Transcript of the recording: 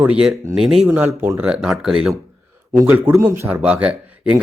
நினைவு நாள் போன்ற நாட்களிலும் உங்கள் குடும்பம் சார்பாக எங்கள்.